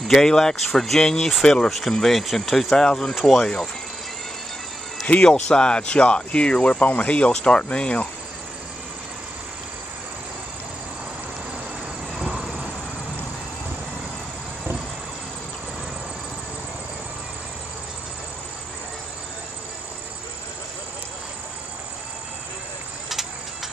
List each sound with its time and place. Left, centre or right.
0.1 s speech: centre
5.0 s speech: left
5.3 s speech: centre